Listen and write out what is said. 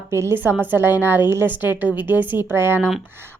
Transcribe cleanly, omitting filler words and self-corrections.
పెళ్లి సమస్యలైనా, real estate, విదేశీ ప్రయాణం.